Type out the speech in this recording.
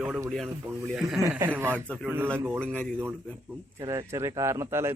വിളിയാണ്, ഫോൺ വിളിയാണ്, വാട്സപ്പിലൂടെയുള്ള കോൾ ഇങ്ങനെ ചെയ്തുകൊണ്ടിരിക്കും എപ്പോഴും. ചെറിയ ചെറിയ കാരണത്താൽ.